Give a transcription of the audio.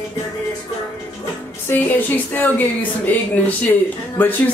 See, and she still give you some ignorant shit, but you